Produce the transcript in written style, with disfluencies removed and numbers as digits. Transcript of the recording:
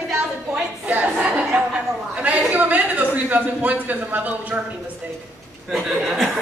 3,000 points? Yes. I don't remember why. And I had to give Amanda those 3,000 points because of my little Germany mistake.